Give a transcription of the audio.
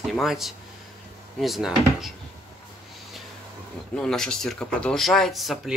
Снимать. Не знаю даже. Вот. Ну, наша стирка продолжается.